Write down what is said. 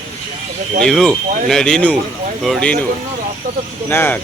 Review না রিনু? ও রিনু না।